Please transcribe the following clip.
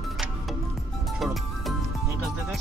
छोड़ो, यहीं कस देते हैं।